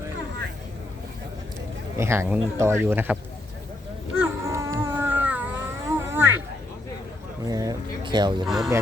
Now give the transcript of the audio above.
ในห่างมันต่ออยู่นะครับ เนี่ยแขวอย่างนี้เนี่ย